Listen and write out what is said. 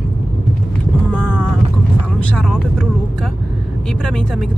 Uma, como fala, um xarope pro Luca e pra mim também, que eu